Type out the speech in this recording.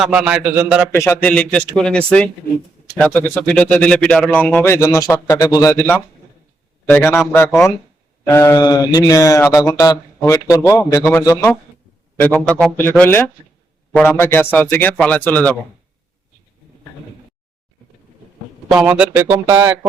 আমরা নাইট্রোজেন দ্বারা প্রেসার দিয়ে লিক টেস্ট করে নিছি। এত কিছু ভিডিওতে দিলে ভিডিও আরো লং হবে, এই জন্য শর্টকাটে বুঝাই দিলাম। তো এখানে আমরা এখন নিম্নে আধা ঘন্টা ওয়েট করব ভ্যাকুয়ামের জন্য। ভ্যাকুয়ামটা কমপ্লিট হইলে পর আমরা গ্যাস চার্জিং এর পালায় চলে যাব। তো আমাদের ভ্যাকুয়ামটা এখন।